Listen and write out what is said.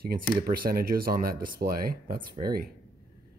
You can see the percentages on that display. That's very,